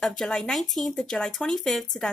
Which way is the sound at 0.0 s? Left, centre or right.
Centre.